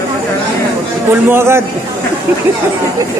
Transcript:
Pull mo agad.